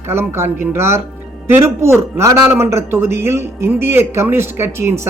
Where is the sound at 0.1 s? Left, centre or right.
Right.